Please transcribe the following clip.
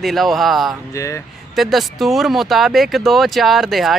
دی لو ہا۔ جی۔ تے دستور مطابق دو چار دیہاڑے۔